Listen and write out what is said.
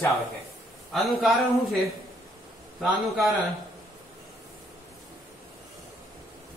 દર્શાવે છે. આનું કારણ શું છે? તો આનું કારણ